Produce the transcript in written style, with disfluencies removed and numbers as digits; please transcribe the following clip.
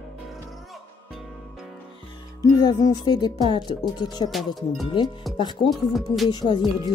Nous avons fait des pâtes au ketchup avec nos boulets. Par contre, vous pouvez choisir du